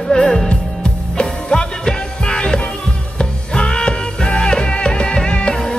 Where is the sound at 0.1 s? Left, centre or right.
Centre.